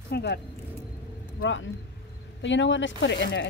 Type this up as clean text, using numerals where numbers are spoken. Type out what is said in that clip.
This one got rotten. But you know what? Let's put it in there.